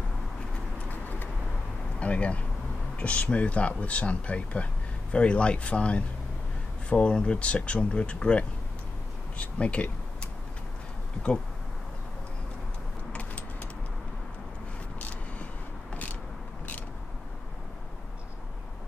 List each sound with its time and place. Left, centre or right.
2.0 s speech: left
9.4 s a sound: left
13.1 s keys jangling: left
15.0 s vehicle: left